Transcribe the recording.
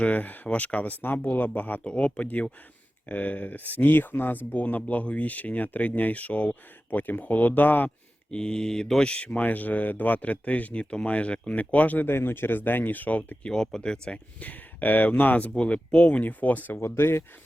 Важка весна була, багато опадів. Сніг у нас був на Благовіщення, 3 дня йшов, потім холода. І дощ майже 2-3 тижні, то майже не кожен день, але через день йшов такі опади. Цей. У нас були повні фоси води.